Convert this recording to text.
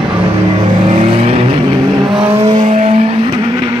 (no speech)